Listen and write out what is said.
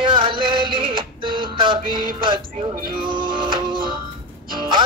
Lalit तबीब ज्यूलु।